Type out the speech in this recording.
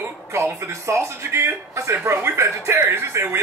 Calling for this sausage again? I said, bro, we vegetarians. He said, we